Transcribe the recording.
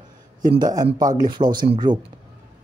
in the empagliflozin group.